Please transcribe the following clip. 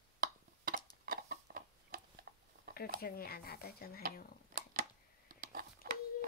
그렇게 조용히 안 하다 전화해요.